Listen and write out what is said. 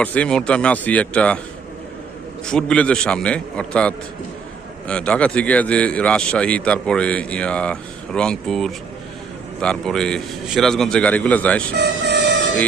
এই মুহূর্তে আমি আছি একটা ফুড ভিলেজের সামনে, অর্থাৎ ঢাকা থেকে যে রাজশাহী, তারপরে রংপুর, তারপরে সিরাজগঞ্জে গাড়িগুলো যায়, এই